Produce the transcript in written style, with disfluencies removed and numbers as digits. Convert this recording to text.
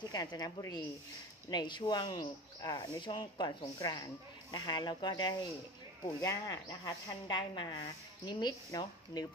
ที่กาญจนบุรีในช่วงก่อนสงกรานต์นะคะแล้วก็ได้ปู่ย่านะคะท่านได้มานิมิตเนาะหรือ